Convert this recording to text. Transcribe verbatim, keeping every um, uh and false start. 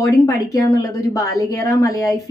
Coding പഠിക്കുക എന്നുള്ളത് ഒരു ബാലികേറ മലയായി.